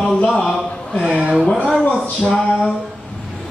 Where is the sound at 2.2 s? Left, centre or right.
Centre.